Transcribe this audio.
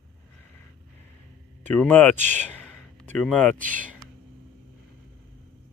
Too much. Too much.